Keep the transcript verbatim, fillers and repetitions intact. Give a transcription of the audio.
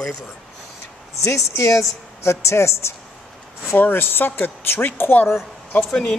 This is a test for a socket three quarter of an inch.